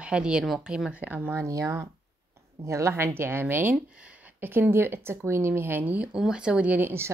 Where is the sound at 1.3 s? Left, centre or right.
Right; by 6.9 s centre.